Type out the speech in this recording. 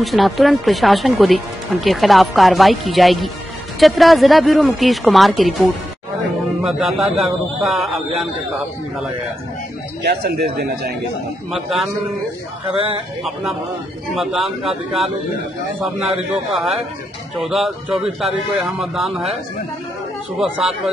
सूचना तुरंत प्रशासन को दें, उनके खिलाफ कार्रवाई की जाएगी। चतरा जिला ब्यूरो मुकेश कुमार की रिपोर्ट। मतदाता जागरूकता अभियान के तहत निकाला गया है। क्या संदेश देना चाहेंगे? मतदान करें, अपना मतदान का अधिकार सब नागरिकों का है। 24 तारीख को यहाँ मतदान है, सुबह 7 बजे।